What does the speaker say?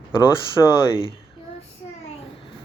রস্যই।